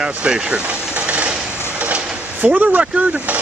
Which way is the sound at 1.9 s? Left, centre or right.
Right.